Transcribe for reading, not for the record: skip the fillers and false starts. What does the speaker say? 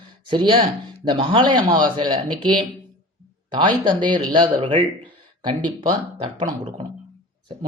சரியா? இந்த மகாலய அமாவாசையில் அன்னைக்கு தாய் தந்தையர் இல்லாதவர்கள் கண்டிப்பாக தர்ப்பணம் கொடுக்கணும்.